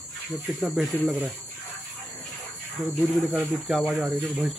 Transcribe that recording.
ये कितना बेहतरीन लग रहा है। देखो दूध भी निकाला, दूध की आवाज़ आ रही है। देखो भैंस।